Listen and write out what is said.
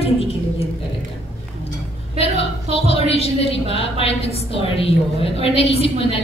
Hindi kiligin talaga. Pero Coco, originally ba, part ng story yun? Or naisip mo na?